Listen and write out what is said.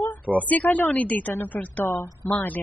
Po. Si e kaloni ditën nëpër këto male?